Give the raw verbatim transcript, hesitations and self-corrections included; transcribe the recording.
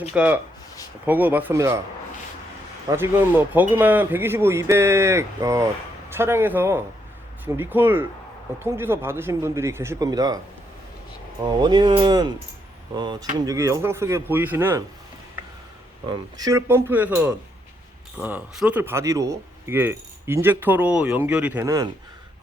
그러니까 버그 맞습니다. 아, 지금 뭐 버그만 백이십오, 이백 어, 차량에서 지금 리콜 통지서 받으신 분들이 계실 겁니다. 어, 원인은 어, 지금 여기 영상 속에 보이시는 어, fuel pump에서 어, throttle body로 이게 인젝터로 연결이 되는.